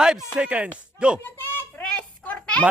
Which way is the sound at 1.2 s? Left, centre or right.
Left.